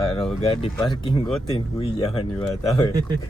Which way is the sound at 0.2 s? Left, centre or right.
Left.